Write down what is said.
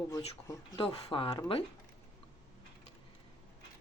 Трубочку до фарби.